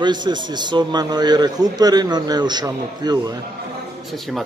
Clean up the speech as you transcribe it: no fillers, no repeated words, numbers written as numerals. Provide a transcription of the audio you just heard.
Poi se si sommano i recuperi non ne usciamo più, eh. Sì, ma.